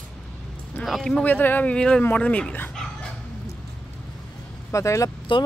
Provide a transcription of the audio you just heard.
No, aquí me voy a traer a vivir el amor de mi vida. Va a traer todos.